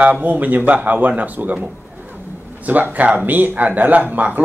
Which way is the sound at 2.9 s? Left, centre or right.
Right.